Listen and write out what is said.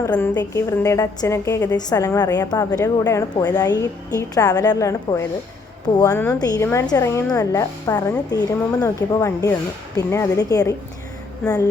വൃന്ദയുടെ അച്ഛനൊക്കെ ഏകദേശം സ്ഥലങ്ങളറിയാം. അപ്പോൾ അവരെ കൂടെയാണ് പോയത്. ഈ ട്രാവലറിലാണ് പോയത്. പോകാനൊന്നും തീരുമാനിച്ചിറങ്ങിയൊന്നുമല്ല, പറഞ്ഞ് തീരും മുമ്പ് നോക്കിയപ്പോൾ വണ്ടി വന്നു. പിന്നെ അതിൽ കയറി. നല്ല.